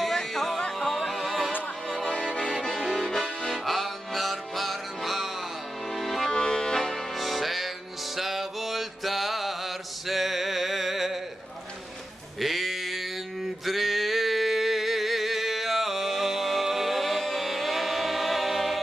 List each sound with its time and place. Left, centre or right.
0.0 s music: centre
2.7 s accordion: centre
3.4 s music: centre
5.9 s accordion: centre
6.4 s accordion: centre
7.2 s music: centre
8.2 s mantra: centre
12.4 s sheep: centre
13.7 s music: centre